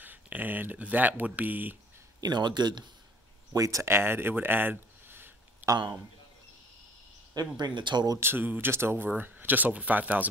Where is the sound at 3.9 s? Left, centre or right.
Right.